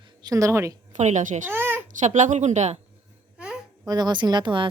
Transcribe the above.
সুন্দর করি পড়িলাও শেষ। শাপলা ফুল কোনটা? ওই দেখো, সিংলা তো।